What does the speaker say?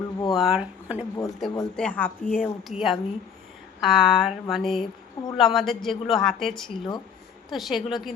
বলবো আর, মানে বলতে বলতে হাঁপিয়ে উঠি আমি। আর মানে ফুল আমাদের যেগুলো হাতে ছিল তো সেগুলো কিন্তু।